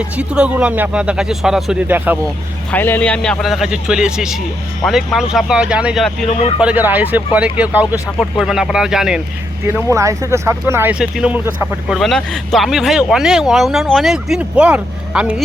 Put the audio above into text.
চিত্রগুলো আমি আপনাদের কাছে সরাসরি দেখাবো। ফাইনালি আমি আপনাদের কাছে চলে এসেছি। অনেক মানুষ আপনারা জানেন, যারা তৃণমূল করে, যারা আইএসএফ করে, কেউ কাউকে সাপোর্ট করবে না। আপনারা জানেন তৃণমূল আইএসএফকে সাপোর্ট করবে না, আইএসএফ তৃণমূলকে সাপোর্ট করবে না। তো আমি ভাই অনেক অনেক দিন পর আমি।